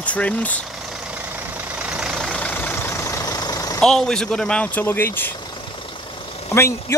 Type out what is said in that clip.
Trims. Always a good amount of luggage. I mean,